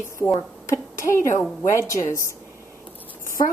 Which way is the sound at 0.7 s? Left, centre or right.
Left.